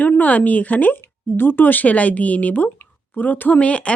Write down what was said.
জন্য আমি এখানে দুটো সেলাই দিয়ে নেব। প্রথমে।